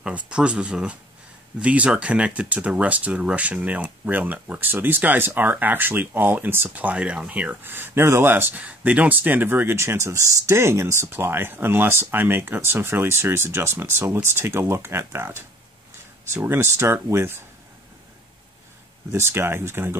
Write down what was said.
Of Przemyśl, these are connected to the rest of the Russian rail network. So these guys are actually all in supply down here. Nevertheless, they don't stand a very good chance of staying in supply unless I make some fairly serious adjustments. So let's take a look at that. So we're going to start with this guy who's going to go